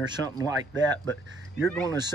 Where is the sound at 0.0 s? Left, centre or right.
Centre.